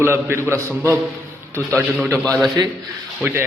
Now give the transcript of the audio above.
বের করা সম্ভব, তো তার জন্য ওইটা বাদ আছে, ওইটা।